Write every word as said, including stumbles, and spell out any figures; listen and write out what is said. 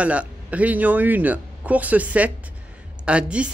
Voilà, réunion un, course sept à dix-sept.